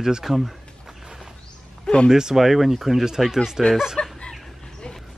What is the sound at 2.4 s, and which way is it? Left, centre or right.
Speech, centre.